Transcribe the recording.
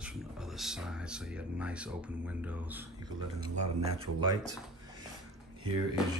From the other side, so you have nice open windows. You can let in a lot of natural light. Here is